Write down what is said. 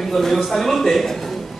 ବ୍ୟବସ୍ଥା ନିମନ୍ତେ।